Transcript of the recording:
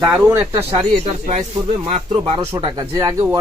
দারুণ একটা শাড়ি, এটার প্রাইস পড়বে মাত্র 1200 টাকা। যে আগে।